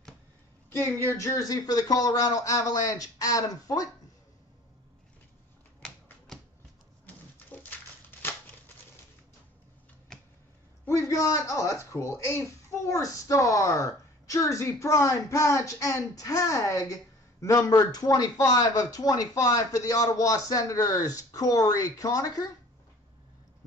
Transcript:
Game Gear jersey for the Colorado Avalanche, Adam Foote. We've got, oh, that's cool, a 4-star jersey prime patch and tag, numbered 25 of 25 for the Ottawa Senators, Corey Conacher.